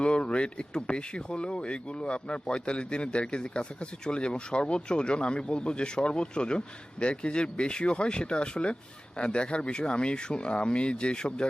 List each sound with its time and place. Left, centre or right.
0.0 s speech: left